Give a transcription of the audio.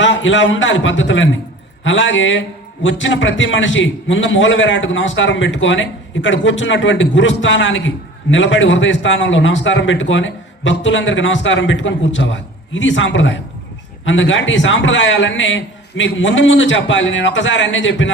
ఇలా ఉండాలి పద్ధతులన్నీ. అలాగే వచ్చిన ప్రతి మనిషి ముందు మూల విరాటకు నమస్కారం పెట్టుకొని, ఇక్కడ కూర్చున్నటువంటి గురుస్థానానికి నిలబడి హృదయ స్థానంలో నమస్కారం పెట్టుకొని, భక్తులందరికీ నమస్కారం పెట్టుకొని కూర్చోవాలి. ఇది సాంప్రదాయం. అందుకంటే ఈ సాంప్రదాయాలన్నీ మీకు ముందు ముందు చెప్పాలి. నేను ఒకసారి అన్నీ చెప్పిన.